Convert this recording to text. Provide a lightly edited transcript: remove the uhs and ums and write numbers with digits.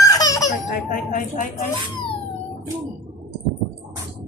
Ay, ay, ay, ay, ay, ay.